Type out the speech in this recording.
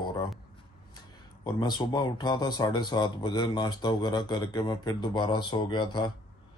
हो रहा। और मैं सुबह उठा था 7:30 बजे, नाश्ता वगैरह करके मैं फिर दोबारा सो गया था।